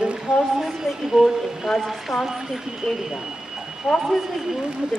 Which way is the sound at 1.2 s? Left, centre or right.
Centre.